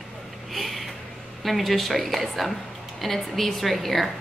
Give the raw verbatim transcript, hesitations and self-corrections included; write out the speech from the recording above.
Let me just show you guys them. And it's these right here.